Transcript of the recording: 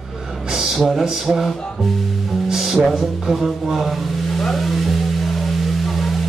Soit la soie, soit encore un mois.